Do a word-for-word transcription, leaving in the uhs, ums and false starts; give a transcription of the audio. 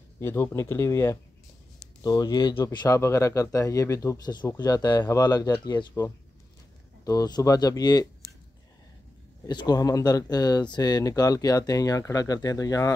ये धूप निकली हुई है, तो ये जो पेशाब वगैरह करता है ये भी धूप से सूख जाता है, हवा लग जाती है इसको। तो सुबह जब ये इसको हम अंदर से निकाल के आते हैं, यहाँ खड़ा करते हैं, तो यहाँ।